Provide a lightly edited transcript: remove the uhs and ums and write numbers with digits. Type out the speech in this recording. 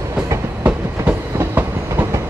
(no speech)